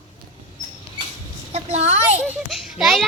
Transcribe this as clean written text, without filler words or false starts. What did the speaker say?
เรียบร้อย ได้.